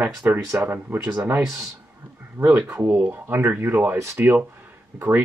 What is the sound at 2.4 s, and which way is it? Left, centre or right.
Speech, right.